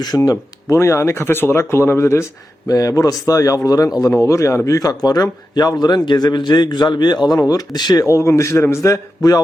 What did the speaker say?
Düşündüm. Bunu yani kafes olarak kullanabiliriz. Burası da yavruların alanı olur. Yani büyük akvaryum yavruların gezebileceği güzel bir alan olur. Olgun dişilerimiz de bu yavru